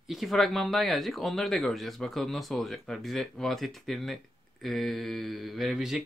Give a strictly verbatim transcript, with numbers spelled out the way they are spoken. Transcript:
İki fragman daha gelecek. Onları da göreceğiz. Bakalım nasıl olacaklar. Bize vaat ettiklerini e, verebilecek.